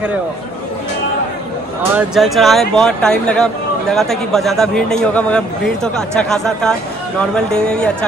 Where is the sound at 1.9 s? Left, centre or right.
Centre.